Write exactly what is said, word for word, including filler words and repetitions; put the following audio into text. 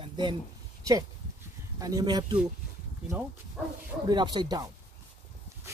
And then check, and you may have to, you know, put it upside down.